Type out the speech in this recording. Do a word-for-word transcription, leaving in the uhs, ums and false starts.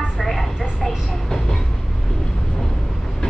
Transfer at the station.